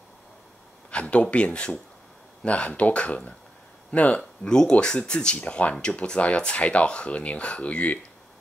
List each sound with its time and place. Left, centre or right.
0.8 s speech: centre
4.2 s speech: centre